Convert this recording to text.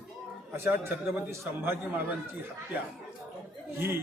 अशा छत्रपती संभाजी महाराजांची हत्या ही.